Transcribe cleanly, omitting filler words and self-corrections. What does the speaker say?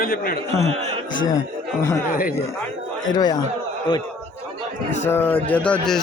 20? So జత వచ్చేసి.